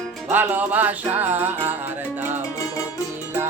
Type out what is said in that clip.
ভালোবাসার দাম দিলা।